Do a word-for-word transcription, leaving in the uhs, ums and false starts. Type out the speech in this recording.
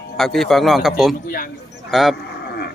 ฝากพี่ฝากน้องครับผม ครับ